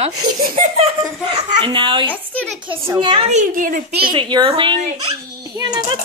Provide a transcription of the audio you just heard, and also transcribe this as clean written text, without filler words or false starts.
And now let's do the kiss over. Now you get a big Is it your ring? Hannah, that's